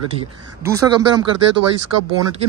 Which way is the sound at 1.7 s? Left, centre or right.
Right.